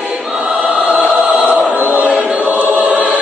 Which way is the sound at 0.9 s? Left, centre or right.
Centre.